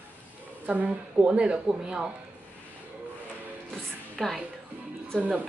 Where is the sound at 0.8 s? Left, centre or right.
Right.